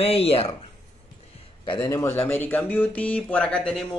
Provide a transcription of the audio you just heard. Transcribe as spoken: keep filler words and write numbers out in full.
Meyer. Acá tenemos la American Beauty, por acá tenemos